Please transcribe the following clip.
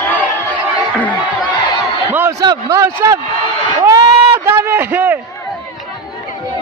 मौसम मौसम ओ दामी।